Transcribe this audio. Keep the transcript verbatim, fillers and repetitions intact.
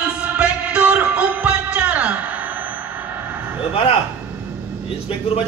Inspektur Upacara. Kepada Inspektur Upacara.